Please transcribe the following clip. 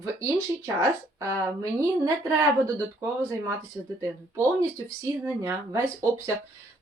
В інший час мені не треба додатково займатися з дитиною. Повністю всі знання, весь обсяг.